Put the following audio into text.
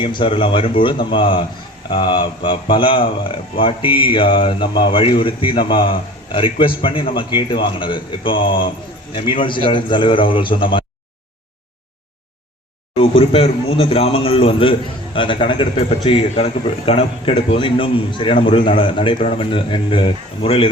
Sir எல்லாம் வரும்போது நம்ம பல வாட்டி நம்ம வலியுறுத்தி நம்ம ரிக்வெஸ்ட் பண்ணி நம்ம கேட்டு வாங்கினது. இப்போ மீன் வளர்ச்சி கழகத்தின் தலைவர் அவர்கள் சொன்ன மாதிரி குறிப்பாக ஒரு 3 கிராமங்கள் வந்து அந்த கணக்கெடுப்பை பற்றி கணக்கெடுப்பு வந்து இன்னும் சரியான முறையில் நடைபெறணும் என்ற முறையில்.